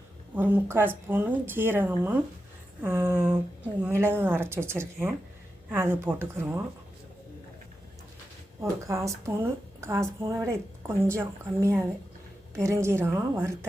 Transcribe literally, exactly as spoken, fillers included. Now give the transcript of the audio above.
ஒரு முக்கால் ஸ்பூனு ஜீரகமும் மிளகும் அரைச்சி வச்சுருக்கேன், அது போட்டுக்கிறோம். ஒரு கால் ஸ்பூனு, கால் ஸ்பூனை விட கொஞ்சம் கம்மியாகவே பெருஞ்சீரகம் வறுத்து.